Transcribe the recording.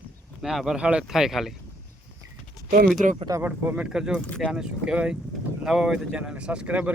ને આ વરહાળે જ થાય ખાલી. તો મિત્રો, ફટાફટ કોમેન્ટ કરજો કે આને શું કહેવાય. નવા હોય તો ચેનલને સબસ્ક્રાઈબર.